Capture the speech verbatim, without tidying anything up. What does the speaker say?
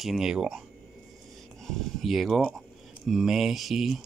¿Quién llegó? Llegó Meji.